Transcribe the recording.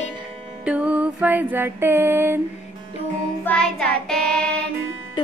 2 5 za 10. 2 5 za 10.